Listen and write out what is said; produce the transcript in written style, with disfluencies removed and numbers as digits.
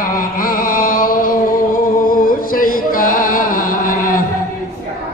Au, seika.